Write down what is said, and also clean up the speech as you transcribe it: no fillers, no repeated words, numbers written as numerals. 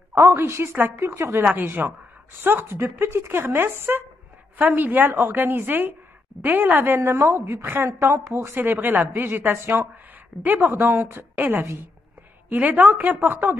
Enrichissent la culture de la région. Sorte de petite kermesse familiale organisée dès l'avènement du printemps pour célébrer la végétation débordante et la vie. Il est donc important.